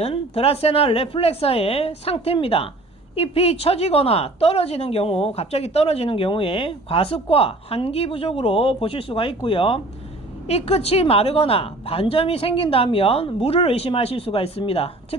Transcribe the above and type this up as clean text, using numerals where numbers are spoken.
드라세나 레플렉사의 상태입니다. 잎이 처지거나 떨어지는 경우, 갑자기 떨어지는 경우에 과습과 환기 부족으로 보실 수가 있고요. 잎 끝이 마르거나 반점이 생긴다면 물을 의심하실 수가 있습니다.